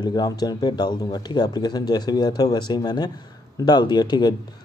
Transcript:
Telegram channel पे डाल दूंगा, ठीक है। एप्लीकेशन जैसे भी आया था वैसे ही मैंने डाल दिया, ठीक है।